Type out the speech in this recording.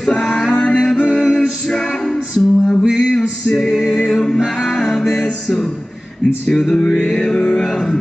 I never try, so I will sail my vessel until the river runs.